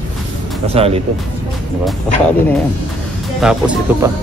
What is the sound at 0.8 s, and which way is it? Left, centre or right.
Speech, right.